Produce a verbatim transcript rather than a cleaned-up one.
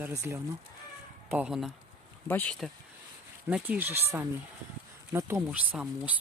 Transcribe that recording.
Зараз гляну. Пагона. Бачите? На тій же ж самій, на тому ж самому.